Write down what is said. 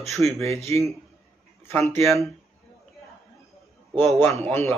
去北京饭店，我忘了。